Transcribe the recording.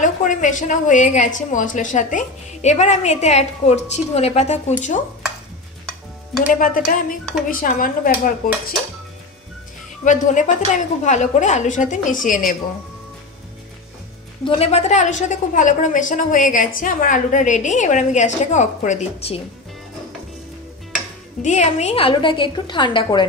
ভালো করে মেশানো হয়ে গেছে মশলার সাথে। এবার আমি এতে অ্যাড করছি ধনেপাতা কুচো। ধনেপাতাটা আমি খুবই সামান্য ব্যবহার করছি। এবার ধনেপাতাটা আমি খুব ভালো করে আলুর সাথে মিশিয়ে নেব। ধনেপাতাটা আলুর সাথে খুব ভালো করে মেশানো হয়ে গেছে, আমার আলুটা রেডি। এবার আমি গ্যাসটাকে অফ করে দিচ্ছি। দিয়ে আমি আলুটাকে একটু ঠান্ডা করে